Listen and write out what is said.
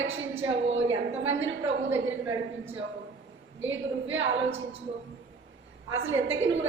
రక్షించావో, ఎంతమందిని ప్రభు దగ్గరికి నడిపించావో నీకు నువ్వే ఆలోచించుకో. అసలు ఎంతకి నువ్వు